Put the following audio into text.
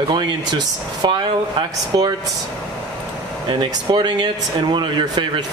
Going into File, Export, and exporting it in one of your favorite